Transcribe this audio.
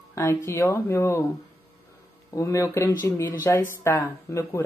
Aqui, ó, o meu creme de milho já está, meu curau.